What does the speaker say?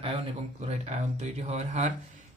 Ion এবং chloride ion তৈরি হওয়ার হার।